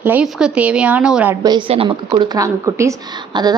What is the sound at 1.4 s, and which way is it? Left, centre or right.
Speech, right.